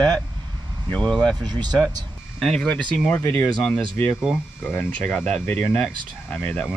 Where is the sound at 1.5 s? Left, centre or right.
Right.